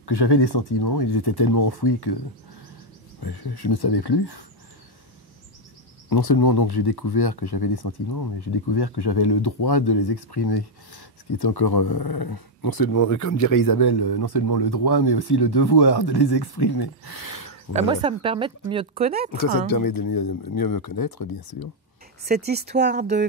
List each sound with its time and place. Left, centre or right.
0.0 s speech: left
3.2 s speech: left
6.0 s speech: left
17.7 s speech: centre
19.3 s speech: left
22.5 s speech: right